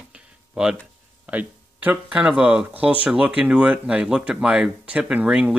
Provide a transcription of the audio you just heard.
But I took kind of a closer look into it, and I looked at my tip and ring